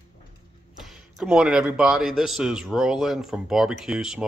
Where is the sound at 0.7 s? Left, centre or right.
Centre.